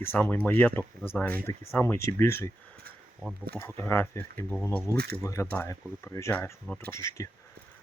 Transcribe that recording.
Самий маєток, не знаю, він такий самий чи більший. От, бо по фотографіях ніби воно велике виглядає, коли приїжджаєш, воно трошечки.